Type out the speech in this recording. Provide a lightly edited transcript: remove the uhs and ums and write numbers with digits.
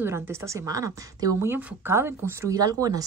Durante esta semana. Te veo muy enfocado en construir algo en